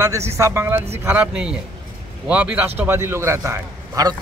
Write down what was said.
बांग्लादेशी सब बांग्लादेशी खराब नहीं है, वहाँ भी राष्ट्रवादी लोग रहता है। भारत।